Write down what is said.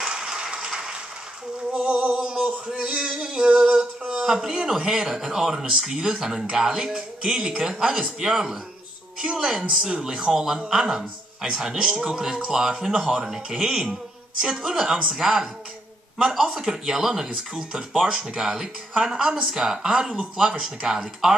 Tha Brian Ó hEadhra air òrain a sgrìobhadh ann an Gàidhlig, Gaeilge agus Beurla. Shiubhail e an saoghal le chòmhlan Anam, agus tha e a-nis ag obair air clàr le na h-òrain aige fhèin. 'S iad uile anns a' Ghàidhlig. Mar Oifigear Ealain agus Cultar Bòrd na Gàidhlig, tha e an amas dha àireamh luchd-labhairt na Gàidhlig.